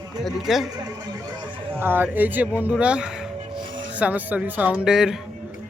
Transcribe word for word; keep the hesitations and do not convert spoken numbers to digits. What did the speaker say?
এদিকে। আর এই যে বন্ধুরা, শ্যামেশ্বরী সাউন্ডের।